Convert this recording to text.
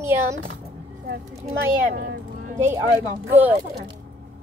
Yum Miami. They are good.